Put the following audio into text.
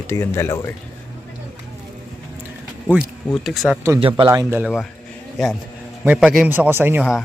Ito yung dalawa eh. Uy, putik, sakto. Diyan pala yung dalawa. Yan. May pa-games ako sa inyo ha.